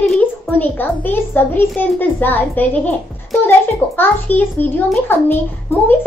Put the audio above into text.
Release होने का बेसब्री से इंतजार कर रहे हैं। तो दर्शकों, आज की इस वीडियो में हमने मूवी से